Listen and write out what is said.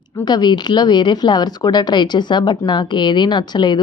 ఇంకా వీటిలో వేరే ఫ్లేవర్స్ కూడా ట్రై చేసా, బట్ నాకు ఏది నచ్చలేదు.